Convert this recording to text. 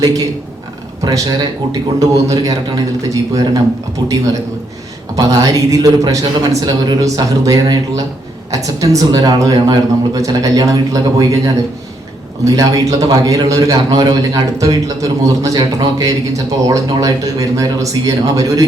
ലേക്ക് പ്രേക്ഷകരെ കൂട്ടിക്കൊണ്ടു പോകുന്ന ഒരു ക്യാരക്ടറാണ് ഇതിലത്തെ ജീപ്പുകാരൻ അപ്പൂട്ടി എന്ന് പറയുന്നത്. അപ്പോൾ അത് ആ രീതിയിലൊരു പ്രേക്ഷകരുടെ മനസ്സിൽ അവരൊരു സഹൃദയനായിട്ടുള്ള അക്സെപ്റ്റൻസ് ഉള്ള ഒരാൾ വേണമായിരുന്നു. നമ്മളിപ്പോൾ ചില കല്യാണ വീട്ടിലൊക്കെ പോയി കഴിഞ്ഞാൽ ഒന്നുകിൽ ആ വീട്ടിലത്തെ വകയിലുള്ള ഒരു കാരണവരോ അല്ലെങ്കിൽ അടുത്ത വീട്ടിലത്തെ ഒരു മുതിർന്ന ചേട്ടനോ ഒക്കെ ആയിരിക്കും ചിലപ്പോൾ ഓൾ ഇൻ ഓളായിട്ട് വരുന്നവരെ റിസീവ് ചെയ്യാനോ ആ ഒരു.